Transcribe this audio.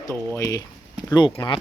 โตไอ้ลูกหมา